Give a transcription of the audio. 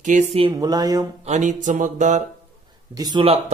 केस हे मुलायम आणि चमकदार दिसू लागतात.